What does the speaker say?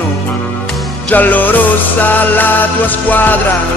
Giallorossa la tua squadra.